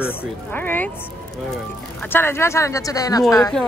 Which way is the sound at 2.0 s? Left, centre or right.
Centre.